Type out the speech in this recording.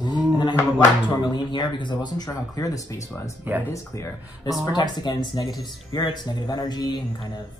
And then I have a black tourmaline here because I wasn't sure how clear the space was, but it is clear. This protects against negative spirits, negative energy, and kind of